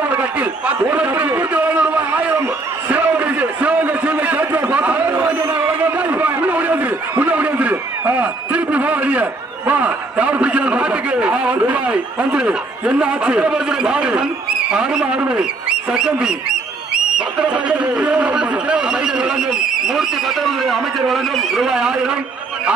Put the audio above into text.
கட்டில் ரூபாய் 1000. சிவகங்கை சீமை கேட்டு உள்ள ஓடியாந்துரு, உள்ள ஓடியாந்துரு. திருப்பி வா, வெளியே வா. யார் பிடிக்கிறாங்க? ரூபாய் வந்துரு. என்ன ஆச்சு? அருமை அருமை. சக்கந்தி மூர்த்தி பத்திரப்பதிவு அமைச்சர் வழங்கும் ரூபாய் 1000.